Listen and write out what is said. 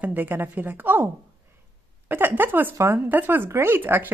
They're gonna feel like, oh, but that was fun. That was great, actually.